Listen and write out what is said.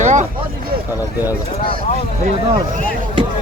খারাপ দেওয়া যায়।